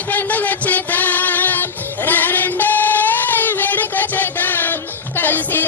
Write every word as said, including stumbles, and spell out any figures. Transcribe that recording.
పండుగ చేద్దాం, రారండోయ్ వేడుక చేద్దాం కలిసి.